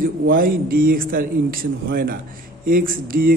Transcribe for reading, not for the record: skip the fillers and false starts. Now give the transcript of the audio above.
Y dx তার integration হয় না, এক্স ডিএক্স।